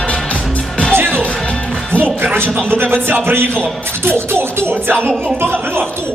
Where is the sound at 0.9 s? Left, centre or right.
Right.